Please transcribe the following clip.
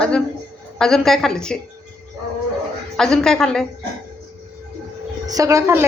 अजून काय खाल्लं? छी. अजून काय खाल्लंय? सगळं खाल्लंय.